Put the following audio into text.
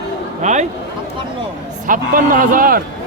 ভাই 56,000।